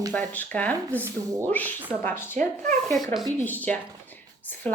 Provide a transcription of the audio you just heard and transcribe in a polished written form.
Główeczkę wzdłuż, zobaczcie, tak jak robiliście z